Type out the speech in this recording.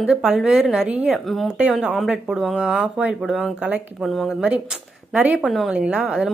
வந்து பல்வேறு நிறைய முட்டையை வந்து ஆம்லெட் போடுவாங்க, ஆஃப் ஆயில் போடுவாங்க, கலக்கி பண்ணுவாங்க, இந்த மாதிரி நிறைய பண்ணுவாங்க இல்லைங்களா. அதில்.